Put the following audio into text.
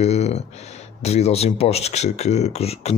devido aos impostos que